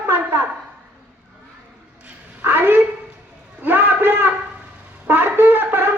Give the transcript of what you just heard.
मानतात आणि या आपल्या भारतीय.